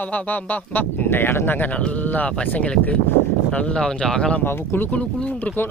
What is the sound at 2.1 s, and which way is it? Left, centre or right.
Speech, left.